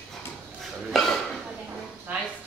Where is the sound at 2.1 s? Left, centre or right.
Right.